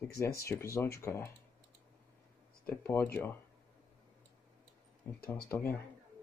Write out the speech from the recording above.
Se quiser assistir o episódio, cara, você até pode, ó. Então, vocês estão vendo?